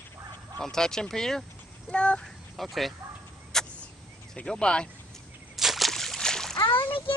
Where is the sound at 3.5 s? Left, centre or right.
Centre.